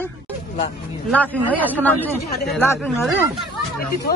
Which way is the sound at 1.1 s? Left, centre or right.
Centre.